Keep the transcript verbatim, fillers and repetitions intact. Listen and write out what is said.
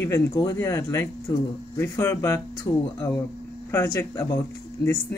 Even go there, I'd like to refer back to our project about listening.